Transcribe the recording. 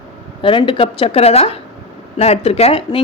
2 cup சர்க்கரை தான் நான் எடுத்திருக்கேன்.